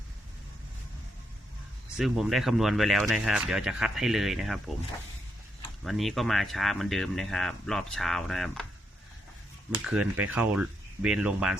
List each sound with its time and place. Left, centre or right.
2.0 s speech: centre
5.8 s speech: centre
9.8 s speech: centre